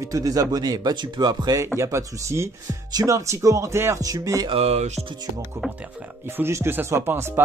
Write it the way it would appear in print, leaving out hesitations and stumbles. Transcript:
De te désabonner, bah tu peux après, il n'y a pas de souci. Tu mets un petit commentaire, tu mets ce que tu veux en commentaire, frère. Il faut juste que ça soit pas un spam.